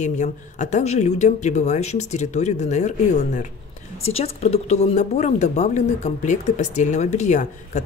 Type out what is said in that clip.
Семьям, а также людям, прибывающим с территории ДНР и ЛНР. Сейчас к продуктовым наборам добавлены комплекты постельного белья.